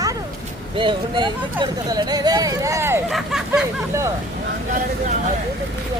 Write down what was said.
டேய், உன்னை இழுக்கிறதுல டேய் டேய் டேய் டேய், இல்ல.